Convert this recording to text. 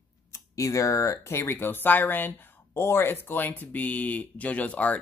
either K-Rico Siren or it's going to be JoJo's Art.